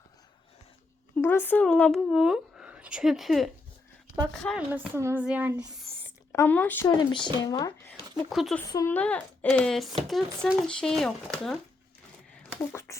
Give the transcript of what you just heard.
Burası Labubu çöpü. Bakar mısınız yani? Ama şöyle bir şey var. Bu kutusunda Secret'ın şeyi yoktu. Bu kutu.